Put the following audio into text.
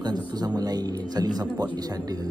Satu sama lain, saling support each other.